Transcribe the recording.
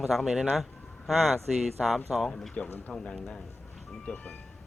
ภาษาเขมรเลยนะ5 4 3 2 ให้มันจบมันท่องดังได้มันจบก่อน